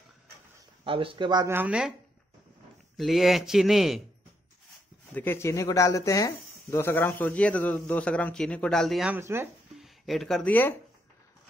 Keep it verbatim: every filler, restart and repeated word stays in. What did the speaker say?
अब इसके बाद में हमने लिए हैं चीनी। देखिए चीनी को डाल देते हैं। दो सौ ग्राम सूजी है तो दो सौ ग्राम चीनी को डाल दिए हम, इसमें ऐड कर दिए।